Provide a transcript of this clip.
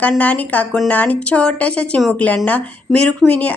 काकांना आणि काकूंना आणि छोट्याशा चिमुकल्यांना मी रुक्मिणी.